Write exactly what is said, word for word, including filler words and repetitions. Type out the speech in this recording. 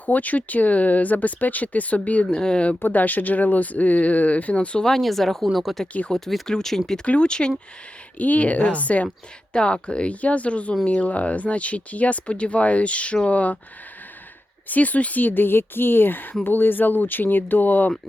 Хочуть е, забезпечити собі е, подальше джерело е, фінансування за рахунок отаких от відключень, підключень і е, Да. все. Так, я зрозуміла. Значить, я сподіваюся, що всі сусіди, які були залучені до